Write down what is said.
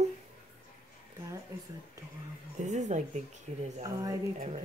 That is adorable. This is like the cutest outfit ever.